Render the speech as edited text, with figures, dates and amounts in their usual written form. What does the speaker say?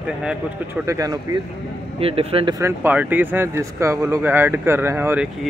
हैं कुछ कुछ छोटे कैनोपीज, ये different different parties हैं जिसका वो लोग ऐड कर रहे हैं। और एक ये